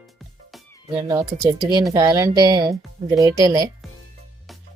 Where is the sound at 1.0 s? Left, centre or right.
Centre.